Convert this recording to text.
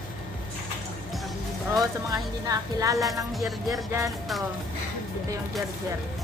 Oh, sa mga hindi nakakilala ng jerjer dyan, ito. Ito yung jerjer.